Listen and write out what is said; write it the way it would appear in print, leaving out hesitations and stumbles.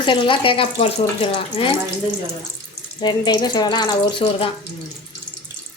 சொல்லலாம், தேங்காய் பால் சோறுன்னு சொல்லலாம். ரெண்டும் சொல்லலாம். ரெண்டையுமே சொல்லலாம், ஆனால் ஒரு சோறு தான்.